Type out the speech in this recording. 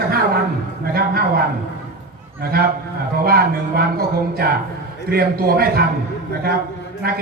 5 วันนะครับ5 วัน นะครับเพราะว่า1 วันก็คงจะเตรียมตัวไม่ทันนะครับนัก